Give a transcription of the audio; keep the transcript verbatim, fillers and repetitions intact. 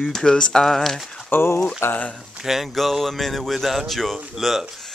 'Cause I, oh, I can't go a minute without your love.